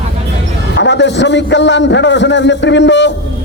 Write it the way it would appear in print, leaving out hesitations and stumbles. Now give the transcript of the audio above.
আমাদের শ্রমিক কল্যাণ ফেডারেশনের নেতৃবৃন্দ।